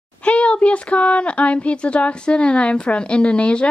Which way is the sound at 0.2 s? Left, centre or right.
Left.